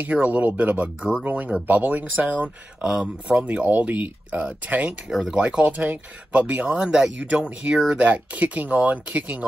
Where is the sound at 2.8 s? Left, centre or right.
Centre.